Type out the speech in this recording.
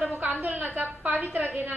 आंदोलनाचा पावित्र्य घेणार.